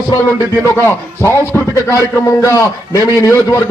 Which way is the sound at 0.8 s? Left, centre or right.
Left.